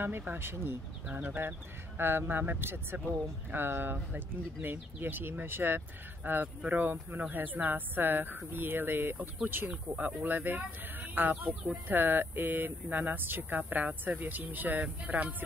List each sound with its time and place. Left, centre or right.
0.4 s speech: right
1.0 s speech: right